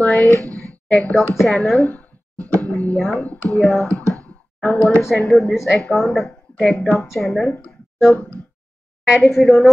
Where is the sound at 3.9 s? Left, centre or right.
Right.